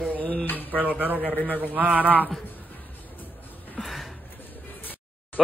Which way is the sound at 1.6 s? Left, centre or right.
Right.